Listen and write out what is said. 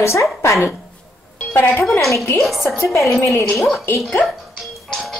अनुसार पानी। पराठा बनाने के लिए सबसे पहले मैं ले रही हूँ 1 कप।